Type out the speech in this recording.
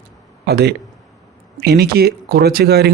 അതെ, എനിക്ക് കുറച്ച് കാര്യങ്ങൾ.